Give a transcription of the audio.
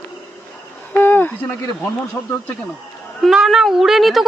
কিছু নাকি রে, ভন ভন শব্দ হচ্ছে কেন? না না, উড়ে নি তো।